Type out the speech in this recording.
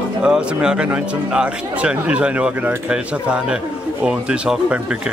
Aus dem Jahre 1918 ist eine Original Kaiserfahne und ist auch beim